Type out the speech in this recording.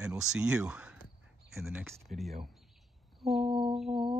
And we'll see you in the next video.